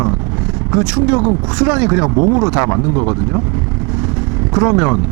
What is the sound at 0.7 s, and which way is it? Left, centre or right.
Speech, centre.